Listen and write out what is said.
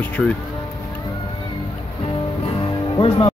Tree. Where's my